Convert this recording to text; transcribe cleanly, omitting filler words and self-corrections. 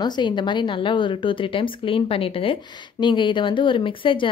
So இந்த மாதிரி நல்லா ஒரு 2-3 டைம்ஸ் க்ளீன் பண்ணிவிட்டு நீங்கள் இதை வந்து ஒரு மிக்சர்.